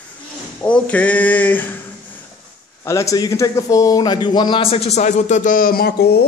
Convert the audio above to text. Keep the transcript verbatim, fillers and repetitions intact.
Okay. Alexa, you can take the phone. I do one last exercise with the, the Marco.